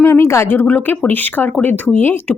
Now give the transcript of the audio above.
আমি গাজরগুলোকে পরিষ্কার করে ধুয়ে একটু